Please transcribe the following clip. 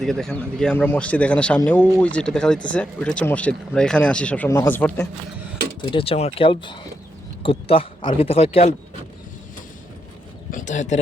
এদিকে দেখেন, এদিকে আমরা মসজিদ, এখানে সামনে ওই যেটা দেখা যাইতেছে ওইটা হচ্ছে মসজিদ। আমরা এখানে আসি সবসময় নামাজ পড়তে। তো এটা হচ্ছে আমার ক্যাল্ব কুত্তা, আরবিতে হয় ক্যাল্ব। তো।